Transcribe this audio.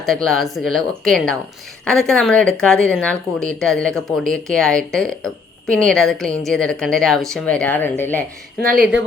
ഗ്ലാസ്സുകൾ ഒക്കെ ഉണ്ടാവും. അതൊക്കെ നമ്മൾ എടുക്കാതിരുന്നാൽ കൂടിയിട്ട് അതിലൊക്കെ പൊടിയൊക്കെ ആയിട്ട് പിന്നീട് അത് ക്ലീൻ ചെയ്തെടുക്കേണ്ട ഒരു ആവശ്യം വരാറുണ്ട് അല്ലേ. എന്നാൽ ഇത്.